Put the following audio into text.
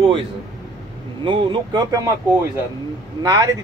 Coisa. No campo é uma coisa, na área de